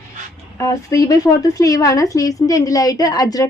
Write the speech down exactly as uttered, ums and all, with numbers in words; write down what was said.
Three by fourth sleeve ആണ്. സ്ലീവ്സിന്റെ എൻഡിലായിട്ട് അജ്രക്.